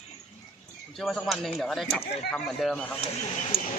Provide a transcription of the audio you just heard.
ผมเชื่อว่าสักวันหนึ่งเดี๋ยวก็ได้กลับไปทำเหมือนเดิมอะครับผม